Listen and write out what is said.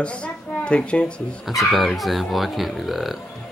Take chances. That's a bad example. I can't do that.